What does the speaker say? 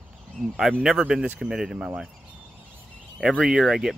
I've never been this committed in my life. Every year I get